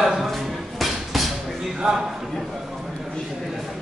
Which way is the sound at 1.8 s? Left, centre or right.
Centre.